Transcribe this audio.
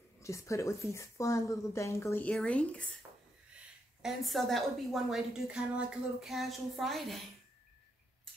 Just put it with these fun little dangly earrings. And so that would be one way to do kind of like a little casual Friday.